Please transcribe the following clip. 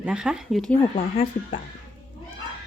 นะคะ อยู่ที่ 650 บาท